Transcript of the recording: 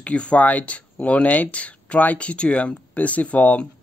Cuboid, lunate, triquetrum, pisiform.